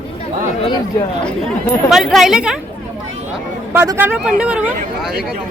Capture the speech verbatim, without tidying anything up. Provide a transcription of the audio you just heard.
पण राहिले का पादुकांवर पडले बरोबर?